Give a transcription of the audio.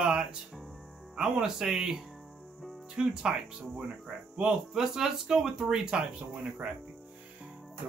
Got, I want to say, two types of winter crappie. Well, let's go with three types of winter crappie. The